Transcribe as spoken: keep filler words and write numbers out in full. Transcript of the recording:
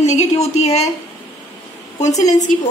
Negative होती है। कौन से लेंस की?